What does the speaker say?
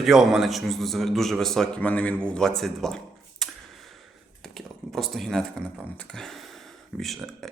У мене чомусь дуже, дуже високий, у мене він був 22. Таке от, ну, просто генетика, напевно, така. Більш.